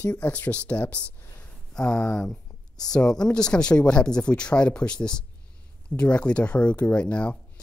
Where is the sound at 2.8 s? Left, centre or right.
Centre.